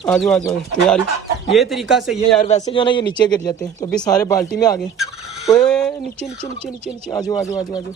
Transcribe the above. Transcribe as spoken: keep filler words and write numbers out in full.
आजो आजो। तो यार ये तरीका सही है यार, वैसे जो है ना ये नीचे गिर जाते हैं, तो अभी सारे बाल्टी में आ गए। ओए नीचे नीचे नीचे नीचे नीचे, आजो आजो आजो आजो।